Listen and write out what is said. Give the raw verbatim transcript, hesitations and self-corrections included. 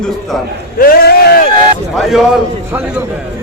হিন্দুস্তান। ভাই।